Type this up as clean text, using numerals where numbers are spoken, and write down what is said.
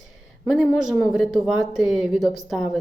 Ми не можемо врятувати від обставин.